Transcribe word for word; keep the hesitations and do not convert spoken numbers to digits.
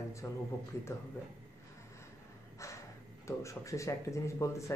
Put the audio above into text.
একজন উপকৃত হবে। তো সবশেষে একটা জিনিস বলতে চাই।